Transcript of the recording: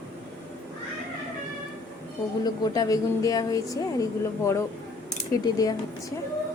ওগুলো গোটা বেগুন দেওয়া হয়েছে, আর এগুলো বড় কেটে দেওয়া হচ্ছে।